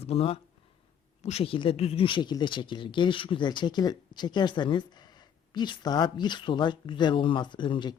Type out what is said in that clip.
Bunu bu şekilde düzgün şekilde çekilir. Gelişi güzel çekerseniz bir sağa bir sola güzel olmaz örümcek.